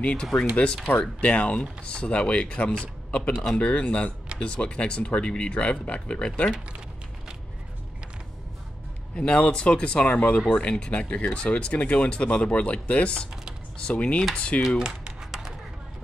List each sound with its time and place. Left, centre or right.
0.0 s speech: centre
0.9 s speech: left
9.1 s speech: left
14.8 s speech: centre